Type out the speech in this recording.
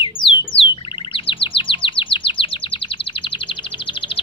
(no speech)